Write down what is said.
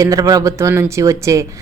కేంద్ర ప్రభుత్వం నుంచి వచ్చే.